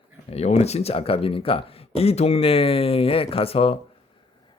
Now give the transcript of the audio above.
여우는 진짜 아깝이니까 이 동네에 가서.